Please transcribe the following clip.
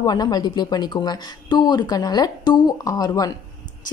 ஒன்னை மல்டிப்ளை பண்ணிக்கோங்க. 2 இருக்கனால 2R1.